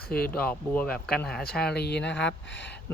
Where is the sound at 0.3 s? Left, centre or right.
Centre.